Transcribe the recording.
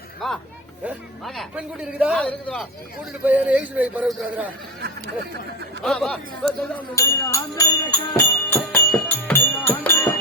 வா. வாங்க. பெண் குட்டி இருக்குதா? இருக்குது, வா. கூட்டிட்டு போய் எய்ட்ஸ் நோய் பரவிட்டுறாங்கடா. வா, வா.